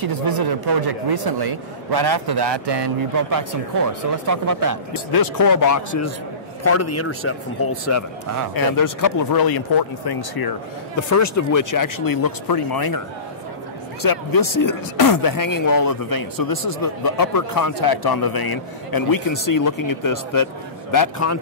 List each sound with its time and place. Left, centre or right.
0.0 s speech: right
4.9 s a man's voice: left
8.5 s speech: left
11.1 s speech: left
14.0 s speech: left